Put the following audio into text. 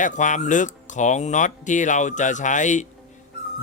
ความลึกของน็อตที่เราจะใช้